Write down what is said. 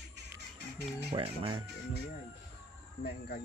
Jue madre.